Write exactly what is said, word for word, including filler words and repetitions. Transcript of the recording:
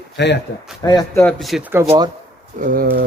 Həyətə. Həyətdə bisetka var. E,